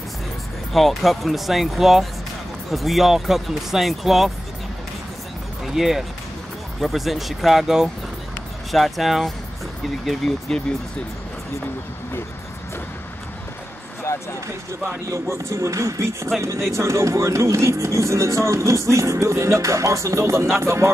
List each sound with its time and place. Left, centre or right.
0.7 s speech: centre
5.7 s speech: centre
14.1 s a sound: left
15.0 s speech: right